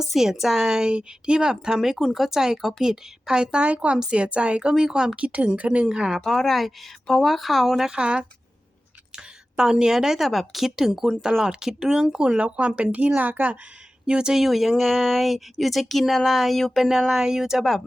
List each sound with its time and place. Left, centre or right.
0.0 s a woman's voice: centre
5.1 s speech: right
6.2 s speech: centre
7.9 s a woman's voice: centre; by 13.6 s right
14.1 s a woman's voice: centre
14.3 s a woman's voice: centre
17.6 s speech: centre